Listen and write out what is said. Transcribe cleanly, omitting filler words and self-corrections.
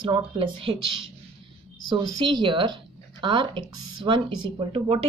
Naught plus h. So see here, Rx1 is equal to, what